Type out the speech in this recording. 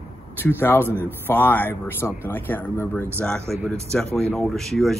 2005 or something. I can't remember exactly, but it's definitely an older shoe. As